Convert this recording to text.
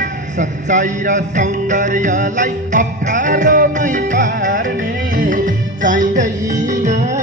सच्चाइ र सौन्दर्यलाई अप्ठ्यारोमै पार्ने चाहिँदैन।